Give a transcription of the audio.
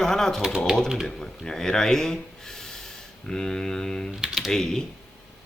하나 더 넣어주면 되는 거예요. 그냥 li a.